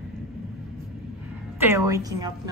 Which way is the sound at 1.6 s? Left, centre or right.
Centre.